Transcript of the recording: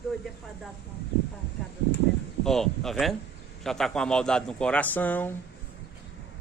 Doida pra dar uma pancada no pé. Ó, tá vendo? Já tá com a maldade no coração.